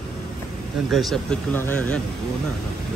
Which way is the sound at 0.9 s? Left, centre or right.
Centre.